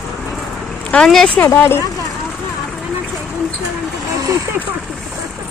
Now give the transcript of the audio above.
On చేసిన daddy.